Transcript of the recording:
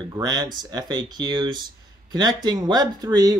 Grants, FAQs, connecting Web3